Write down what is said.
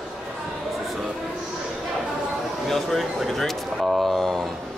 That's what's up. Anything else for you? Like a drink?